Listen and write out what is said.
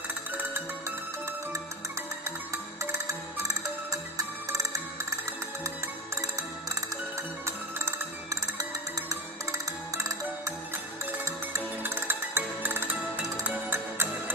(no speech)